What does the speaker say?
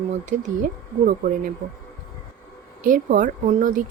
মধ্যে দিয়ে গুঁড়ো করে নেব। এরপর অন্যদিকে।